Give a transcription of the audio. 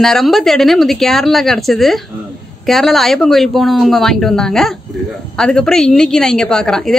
நான் ரொம்ப தேடினேன். முந்தி கேரளா கிடச்சது. கேரளால ஐயப்பன் கோயில் போனவங்க வாங்கிட்டு வந்தாங்க. அதுக்கப்புறம் இன்னைக்கு நான் இங்கே பார்க்குறேன். இது.